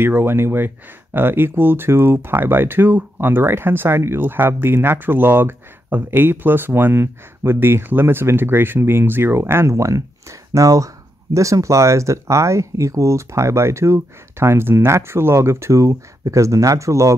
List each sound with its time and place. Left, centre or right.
0.2 s speech: right
9.8 s speech: right